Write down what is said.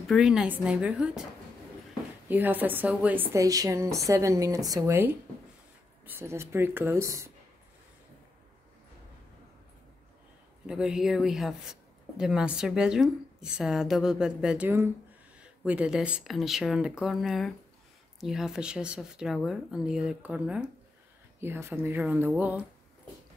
Pretty nice neighborhood. You have a subway station 7 minutes away, so that's pretty close. And over here we have the master bedroom. It's a double bed bedroom with a desk and a chair on the corner. You have a chest of drawer on the other corner. You have a mirror on the wall.